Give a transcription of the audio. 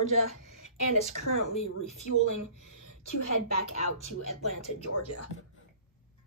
And is currently refueling to head back out to Atlanta, Georgia.